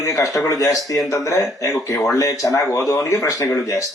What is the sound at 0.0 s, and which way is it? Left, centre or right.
Speech, left.